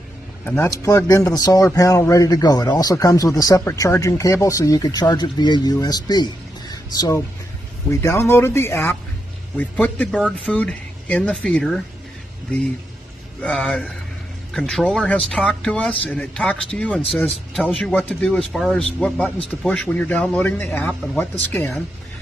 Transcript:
And that's plugged into the solar panel, ready to go. It also comes with a separate charging cable so you could charge it via USB. So we downloaded the app, we put the bird food in the feeder, the controller has talked to us, and it talks to you and tells you what to do as far as what buttons to push when you're downloading the app and what to scan.